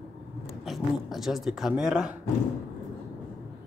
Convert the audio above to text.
Let me adjust the camera.